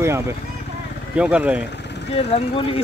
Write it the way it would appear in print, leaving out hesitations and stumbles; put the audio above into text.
यहाँ पे क्यों कर रहे हैं? ये रंगोली।